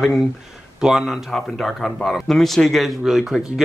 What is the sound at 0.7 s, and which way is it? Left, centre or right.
Speech, centre.